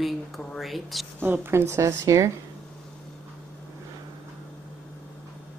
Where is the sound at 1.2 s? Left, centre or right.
Right.